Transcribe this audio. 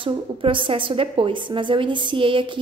O processo depois, mas eu iniciei aqui.